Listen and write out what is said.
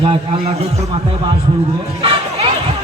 যাক, আল্লাহ তোর মাথায় বাস পড়ুক রে।